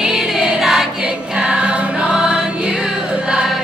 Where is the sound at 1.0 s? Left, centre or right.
Centre.